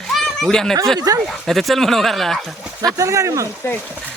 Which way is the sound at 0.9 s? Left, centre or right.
Right.